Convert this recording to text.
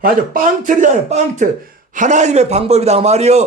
아주 빵틀이잖아요. 빵틀. 하나님의 방법이다 말이요.